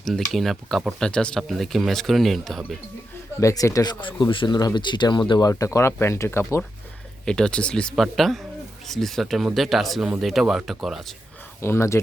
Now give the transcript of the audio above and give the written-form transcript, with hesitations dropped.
আপনাদেরকে ইনার কাপড়টা জাস্ট আপনাদেরকে ম্যাচ করে নিয়ে নিতে হবে। ব্যাক সাইডটা খুবই সুন্দরভাবে ছিটার মধ্যে ওয়ার্কটা করা, প্যান্টের কাপড়। এটা হচ্ছে স্লিভস পার্টটা, স্লিভস পার্টের মধ্যে টার্সেলের মধ্যে এটা ওয়ার্কটা করা আছে। ওড়না।